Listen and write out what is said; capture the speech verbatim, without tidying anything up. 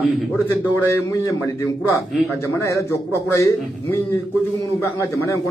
O de tɛ dɔwɛrɛ ye, mun ye maliden kura ka jamana yɛrɛ jɔ kura kura ye, mun ye kojugu minnu bɛ an ka jamana in kɔnɔ.